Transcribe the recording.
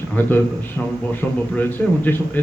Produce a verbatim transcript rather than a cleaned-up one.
হয়তো সম্ভব সম্ভব রয়েছে এবং যেসব।